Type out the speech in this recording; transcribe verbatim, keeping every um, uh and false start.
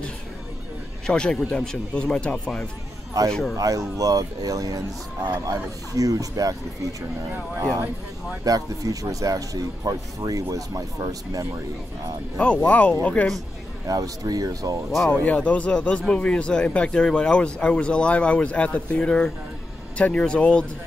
Shawshank Redemption. Those are my top five, for sure. I, I love Aliens. Um, I'm a huge Back to the Future nerd. Yeah. Um, Back to the Future was actually, part three was my first memory. Um, in, in Oh, wow. Okay. theaters. And I was three years old. so. Wow, yeah, those uh, those movies uh, impact everybody. I was I was alive. I was at the theater, ten years old.